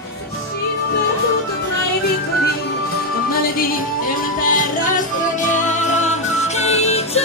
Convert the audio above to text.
Trascino perduto tra i vicoli, a maledire una terra straniera. E i